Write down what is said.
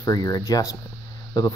For your adjustment. But